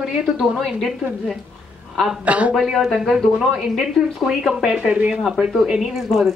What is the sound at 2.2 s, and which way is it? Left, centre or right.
Speech, right.